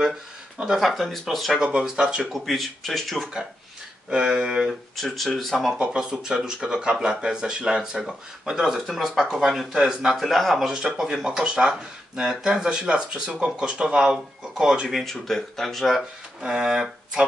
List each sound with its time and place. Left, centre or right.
0.7 s speech: centre
1.6 s speech: centre
2.2 s speech: centre
4.1 s speech: centre
4.9 s speech: centre
5.8 s speech: centre
10.1 s speech: centre
10.7 s speech: centre
14.9 s speech: centre
16.3 s speech: centre